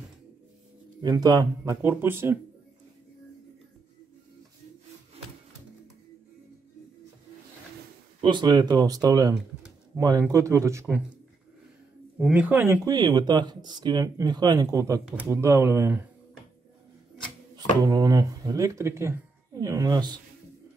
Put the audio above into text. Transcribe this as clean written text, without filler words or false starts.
Винта на корпусе. После этого вставляем маленькую отверточку в механику и вытаскиваем механику, вот так вот выдавливаем в сторону электрики. И у нас